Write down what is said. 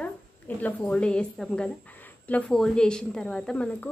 ఇట్లా ఫోల్డ్ చేస్తాం కదా, ఇట్లా ఫోల్డ్ చేసిన తర్వాత మనకు.